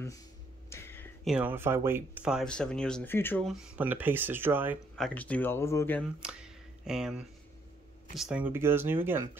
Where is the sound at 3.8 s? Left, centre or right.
Centre.